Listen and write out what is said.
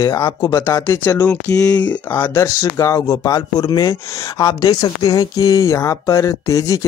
आपको बताते चलूं कि आदर्श गांव गोपालपुर में आप देख सकते हैं कि यहां पर तेजी के।